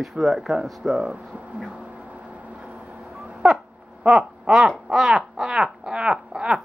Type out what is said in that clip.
For that kind of stuff.